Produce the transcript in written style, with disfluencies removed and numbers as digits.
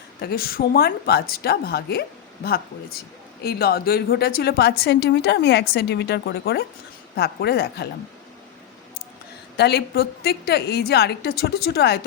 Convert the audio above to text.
তাকে সমান 5টা ভাগে ভাগ করেছি। এই দৈর্ঘ্যটা ছিল 5 সেন্টিমিটার, আমি 1 সেন্টিমিটার করে করে ভাগ করে দেখালাম। তাহলে প্রত্যেকটা এই যে আরেকটা ছোট ছোট আয়ত।